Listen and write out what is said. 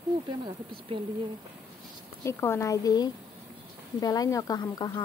Eko naidi, belai no kaham kaham.